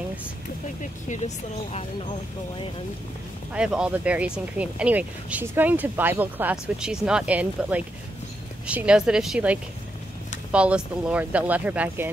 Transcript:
It's like the cutest little lad in all of the land. I have all the berries and cream. Anyway, she's going to Bible class, which she's not in, but like, she knows that if she like follows the Lord, they'll let her back in.